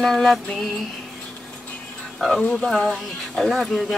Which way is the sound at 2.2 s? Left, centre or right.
Centre.